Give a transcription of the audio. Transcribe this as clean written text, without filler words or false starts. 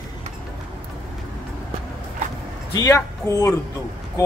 De acordo com